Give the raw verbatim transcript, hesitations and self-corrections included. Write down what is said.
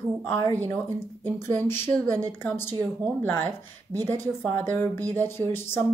Who are, you know, in, influential when it comes to your home life, be that your father, be that your some.